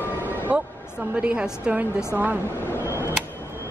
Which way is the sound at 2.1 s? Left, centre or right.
Right.